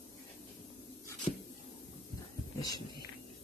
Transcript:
Mes cheveux.